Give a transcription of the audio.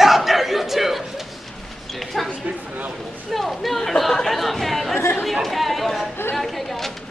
Out there, you two! No, no, no, that's okay. That's really okay. Yeah, okay, go.